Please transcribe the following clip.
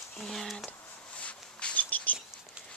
And.